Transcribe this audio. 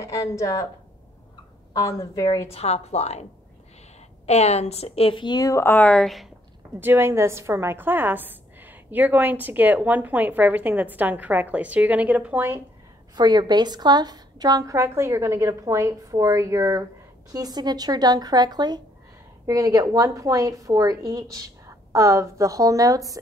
End up on the very top line. And if you are doing this for my class, you're going to get 1 point for everything that's done correctly. So you're going to get a point for your bass clef drawn correctly. You're going to get a point for your key signature done correctly. You're going to get 1 point for each of the whole notes.